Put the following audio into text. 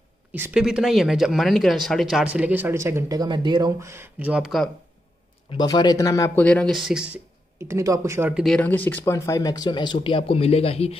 इस पर भी इतना ही है, मैं जब मना नहीं कर रहा, 4.5 से लेकर 6.5 घंटे का मैं दे रहा हूँ। जो आपका बफर है इतना मैं आपको दे रहा हूँ कि 6, इतनी तो आपको श्योरिटी दे रहा हूँ कि 6.5 मैक्सिमम SOT आपको मिलेगा ही।